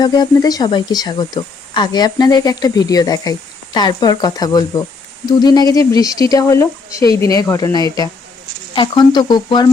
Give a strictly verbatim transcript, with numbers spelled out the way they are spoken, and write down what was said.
ব্লগে আপনাদের সবাইকে স্বাগত। আগে আপনাদেরকে একটা ভিডিও দেখাই, তারপর কথা বলবো। দুদিন আগে যে বৃষ্টিটা হলো সেই দিনের ঘটনা এটা। এখন তো কোকোয়ার।